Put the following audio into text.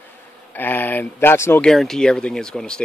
And that's no guarantee everything is going to stay.